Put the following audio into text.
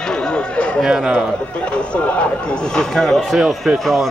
And it's just kind of a sales pitch all in.